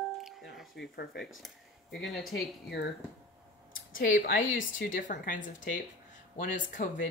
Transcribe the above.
They don't have to be perfect. You're gonna take your tape. I use two different kinds of tape. One is